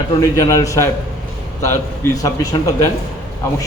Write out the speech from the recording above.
Attorney general সাহেব তার সাবমিশনটা দেন এবং।